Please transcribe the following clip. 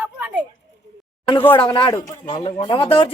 అనుకోడు ఒకనాడు.